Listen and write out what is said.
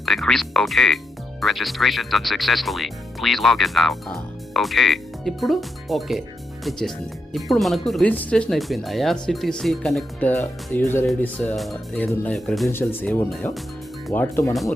Increase. OK. Registration done successfully. Please log in now. OK. ఇప్పుడు okay ఇచ్చేసింది. ఇప్పుడు మనకు రిజిస్ట్రేషన్ అయిపోయింది. IRCTC connect user IDs ఏది ఉన్నాయో, క్రెడెన్షియల్స్ ఏవి ఉన్నాయో వాటితో మనము.